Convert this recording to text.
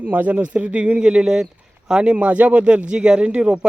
माझ्या नर्सरीत येऊन गेलेले आहेत आणि माझ्याबद्दल जी गॅरंटी रोपा.